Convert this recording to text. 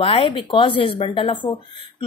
Why? Because his bundle of